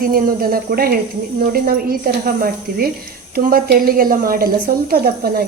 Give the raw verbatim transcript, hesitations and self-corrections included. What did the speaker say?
ಅನ್ನೋದನ್ನು ಕೂಡ ಹೇಳ್ತೀನಿ. ನೋಡಿ, ನಾವು ಈ ತರಹ ಮಾಡ್ತೀವಿ. ತುಂಬ ತೆಳ್ಳಗೆಲ್ಲ ಮಾಡಲ್ಲ, ಸ್ವಲ್ಪ ದಪ್ಪನಾಗಿ.